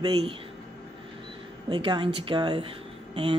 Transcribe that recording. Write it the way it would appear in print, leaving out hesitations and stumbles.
We're going to go and